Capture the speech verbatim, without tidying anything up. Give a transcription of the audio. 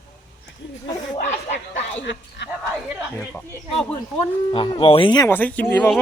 หัวจากใจแล้วไปหลังเวที เอาพื้นคน อ่ะบอกแห้งๆบอกใส่คลิปนี้บอก